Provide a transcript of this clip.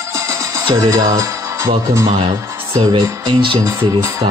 Started out, walk a mile, served ancient city style.